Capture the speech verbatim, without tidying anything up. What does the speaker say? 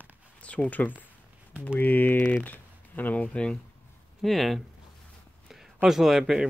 Sort of weird animal thing. Yeah. I just thought that a bit.